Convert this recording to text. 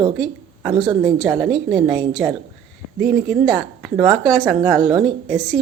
అనుసంధానించాలని నిర్ణయించారు. దీని కింద డ్వాక్రా సంఘాల్లోని ఎస్సీ.